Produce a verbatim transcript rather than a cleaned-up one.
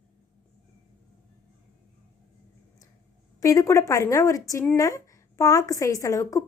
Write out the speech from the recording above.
இப்போ இது கூட பாருங்கள், ஒரு சின்ன பாக்கு சைஸ் அளவுக்கு.